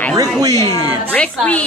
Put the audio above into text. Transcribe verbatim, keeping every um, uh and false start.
Rick Weeds. Rick Weeds.